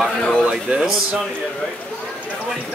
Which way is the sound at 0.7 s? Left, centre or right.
Centre.